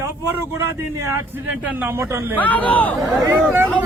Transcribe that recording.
ఎవ్వరు కూడా దీన్ని యాక్సిడెంట్ అని నమ్మటం లేదు.